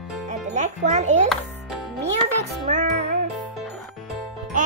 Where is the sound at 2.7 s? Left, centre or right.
Centre.